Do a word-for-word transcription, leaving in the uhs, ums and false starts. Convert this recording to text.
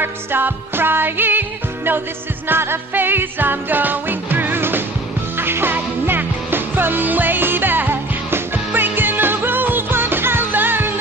Stop crying. No, this is not a phase I'm going through. I had a knack from way back, breaking the rules once I learned.